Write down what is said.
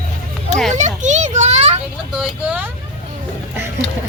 হ্যাঁ। ওগুলো কি গো? এগুলো দই গো।